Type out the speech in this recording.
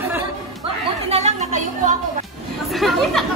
Buti na lang, nakayuko ako. Nakita.